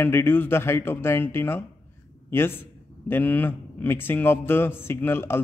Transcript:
Reduce the height of the antenna. Yes, then mixing of the signal.